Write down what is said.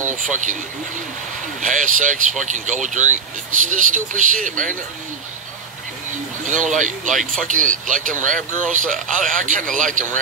Fucking have sex, fucking go drink. It's this stupid shit, man. You know, like fucking, like them rap girls. I kind of like them rap.